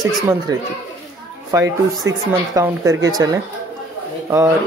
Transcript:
6 month रहती, 5 to 6 month count करके चलें। और।